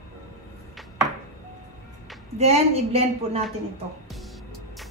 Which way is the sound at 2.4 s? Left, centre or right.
Centre.